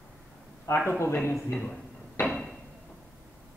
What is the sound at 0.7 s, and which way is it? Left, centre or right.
Speech, left.